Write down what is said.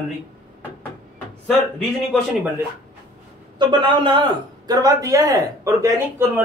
रही। Sir reasoning question नहीं बन रहे, तो बनाओ ना, करवा दिया है। ऑर्गेनिक।